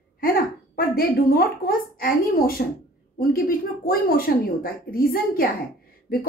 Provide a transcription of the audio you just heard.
है ना, पर they do not cause any motion, उनके बीच में कोई मोशन नहीं होता। रीजन क्या है?